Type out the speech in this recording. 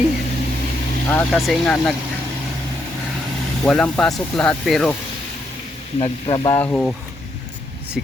Kasi nga walang pasok lahat pero nagtrabaho si.